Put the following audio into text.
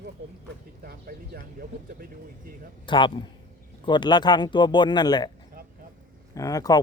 ว่าผมกดติดตามไปหรือยัง เดี๋ยวผมจะไปดูอีกทีครับ ครับ กดระฆังตัวบนนั่นแหละ ครับครับ ขอบ